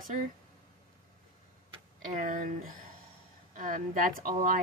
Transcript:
And that's all I